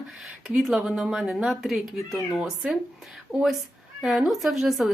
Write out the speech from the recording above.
Квітла вона в мене на три квітоноси. Ось, ну це вже залишилося.